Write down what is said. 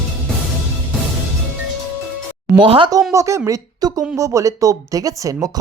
মহাকুম্ভকে মৃত্যুকুম্ভ বলে তোপ দেখেছেন।